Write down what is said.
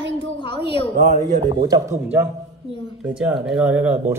Hình thù khó hiểu. Rồi bây giờ để bố chọc thủng cho. Được chưa? Đây rồi, bố.